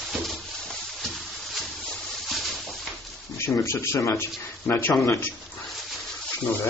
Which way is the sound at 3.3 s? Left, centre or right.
Left.